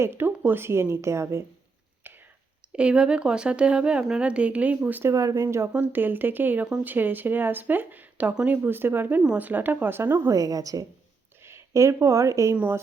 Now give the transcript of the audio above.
একটু কষিয়ে নিতে হবে। এইভাবে কষাতে হবে, আপনারা দেখলেই বুঝতে পারবেন, যখন তেল থেকে এইরকম ছেড়ে ছেড়ে আসবে তখনই বুঝতে পারবেন মশলাটা কষানো হয়ে গেছে। এরপর এই